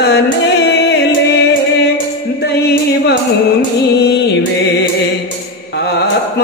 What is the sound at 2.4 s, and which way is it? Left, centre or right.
Music, left.